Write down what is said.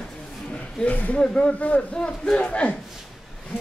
Do it, do it, do it, do it, do it.